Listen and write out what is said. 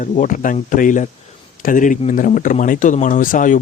Water tank, trailer, கதிரடிக்கும் இயந்திரம் மற்றும் அனைத்து விதமான விவசாய.